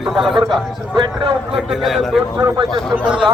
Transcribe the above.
तुम्हाला बरं का, बॅटऱ्या उपलब्ध केल्या 200 रुपयाच्या 100ला.